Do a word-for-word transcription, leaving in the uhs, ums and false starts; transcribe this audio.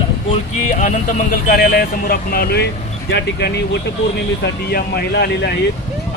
कोळकी अनंत मंगल कार्यालयासमोर आपण आलोय, ज्या ठिकाणी वटपौर्णिमेसाठी या महिला आलेल्या आहेत.